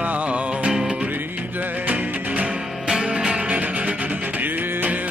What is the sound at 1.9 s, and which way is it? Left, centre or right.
Music, right.